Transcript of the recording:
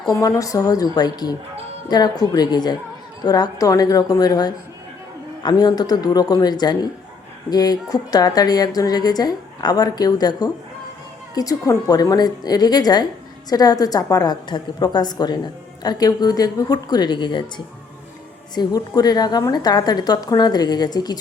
কমানোর সহজ উপায় কী? যারা খুব রেগে যায়, তো রাগ তো অনেক রকমের হয়। আমি অন্তত দু রকমের জানি, যে খুব তাড়াতাড়ি একজন রেগে যায়, আবার কেউ দেখো কিছুক্ষণ পরে মানে রেগে যায়, সেটা হয়তো চাপা রাগ থাকে, প্রকাশ করে না। আর কেউ কেউ দেখবে হুট করে রেগে যাচ্ছে। সে হুট করে রাগা মানে তাড়াতাড়ি তৎক্ষণাৎ রেগে যাচ্ছে। কিছু।